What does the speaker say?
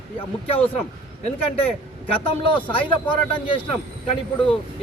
ముఖ్య అవసరం. ఎందుకంటే గతంలో సాయుధ పోరాటం చేసినాం, కానీ ఇప్పుడు